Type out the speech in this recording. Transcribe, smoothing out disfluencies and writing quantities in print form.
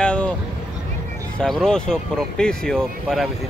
Sabroso, propicio para visitar.